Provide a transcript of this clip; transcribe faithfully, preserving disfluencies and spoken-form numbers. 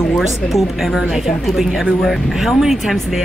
Worst poop ever, like I'm pooping everywhere. How many times a day?